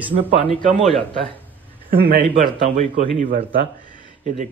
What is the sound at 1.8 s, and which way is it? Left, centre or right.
A man's voice, right.